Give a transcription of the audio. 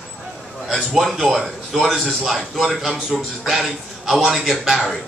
Has one daughter. His daughter's his life. Daughter comes to him and says, "Daddy, I want to get married."